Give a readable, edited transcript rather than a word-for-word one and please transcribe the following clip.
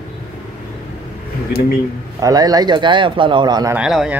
Vitamin. Lấy cho cái flannel nọ nãy đâu nha.